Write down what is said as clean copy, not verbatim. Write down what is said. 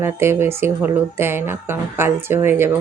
বেশি হলুদ দেয় না, কারণ কালচে হয়ে যাবে।